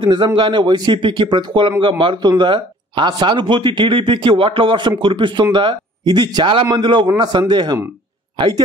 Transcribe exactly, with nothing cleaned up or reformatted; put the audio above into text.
నిజంగానే వైసీపీకి ప్రతికూలంగా మారుతుందా? ఆ సానుభూతి టీడీపీకి ఓట్ల వర్షం కురిపిస్తుందా? ఇది చాలా మందిలో ఉన్న సందేహం. అయితే.